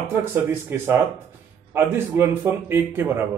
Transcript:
मात्रक सदिश के साथ अदिश गुणनफल 1 के बराबर।